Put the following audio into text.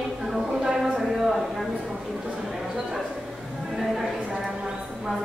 En conjunto hemos sabido arreglar los conflictos entre nosotros y no dejar que se hagan más.